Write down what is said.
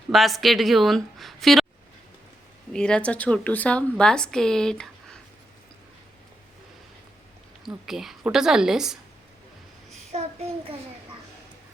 Basket घेऊन फिर. वीराचा छोटूसा basket. Okay, कुठं चाललेस? शॉपिंग करायला.